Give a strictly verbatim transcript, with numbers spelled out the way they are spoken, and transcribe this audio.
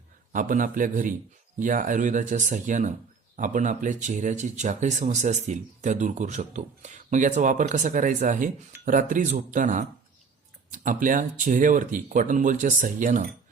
आपण आपल्या घरी या आयुर्वेदाच्या सहाय्यानं आपण आपल्या चेहऱ्याची ज्या काही समस्या असतील त्या दूर करू शकतो. मग याचा वापर कसा करायचा आहे? रात्री झोपताना आपल्या चेहऱ्यावरती कॉटन बॉलच्या सहाय्यानं.